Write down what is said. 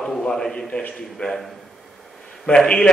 Legyél testükben. Mert